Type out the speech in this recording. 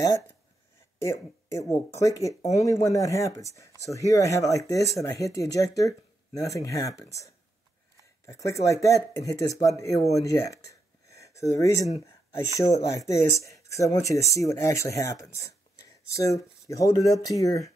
That, it will click it only when that happens. So here I have it like this, and I hit the injector, nothing happens. If I click it like that and hit this button, it will inject. So the reason I show it like this is because I want you to see what actually happens. So you hold it up to your